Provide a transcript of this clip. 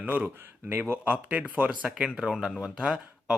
ಅನ್ನೋರು ನೀವು opted for second round ಅನ್ನುವಂತಹ.